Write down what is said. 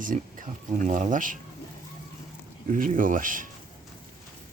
Bizim kaplumbağalar ürüyorlar.